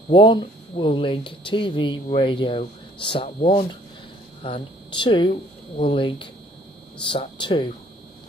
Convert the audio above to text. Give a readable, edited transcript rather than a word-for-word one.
1 will link TV, radio, Sat 1, and 2 will link Sat 2.